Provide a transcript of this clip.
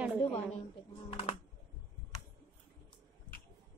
రెండు బాగానే ఉంటాయి.